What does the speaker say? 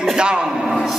Down.